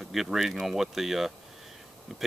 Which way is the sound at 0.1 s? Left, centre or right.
Centre.